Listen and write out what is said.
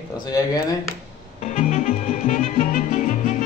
Entonces ya ahí viene.